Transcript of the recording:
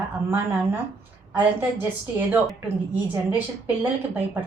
అమ్మా నాన్న అదంతా జస్ట్ ఏదో ఉంది. ఈ జనరేషన్ పిల్లలకి భయపడుతుంది.